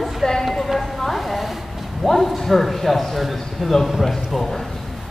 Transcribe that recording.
This bank will rest my head. One turf shall serve as pillow for us both.